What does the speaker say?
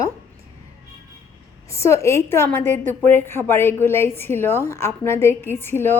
So এই তো আমাদের দুপুরের খাবার এগুলাই ছিল। আপনাদের কি ছিল?